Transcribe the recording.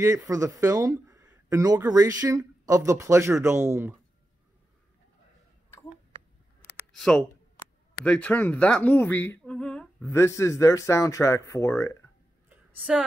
For the film Inauguration of the Pleasuredome. Cool. So they turned that movie. This is their soundtrack for it. So.